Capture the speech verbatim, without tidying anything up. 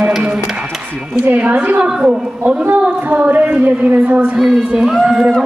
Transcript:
여러분. 이제 마지막 곡 Underwater를 들려드리면서 저는 이제 가보려고.